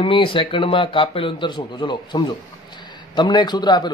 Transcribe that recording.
સેકન્ડમાં કાપેલું અંતર શું? તો ચલો સમજો, તમને એક સૂત્ર આપેલું.